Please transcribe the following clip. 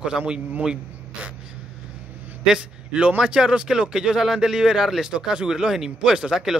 Cosa muy, muy... Entonces, lo más charro es que lo que ellos hablan de liberar les toca subirlos en impuestos, o sea que los